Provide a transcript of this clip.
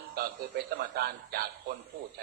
ก็คือไปสมาทานจากคนผู้